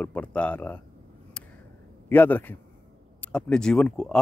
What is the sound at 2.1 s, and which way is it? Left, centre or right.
A man's voice, centre.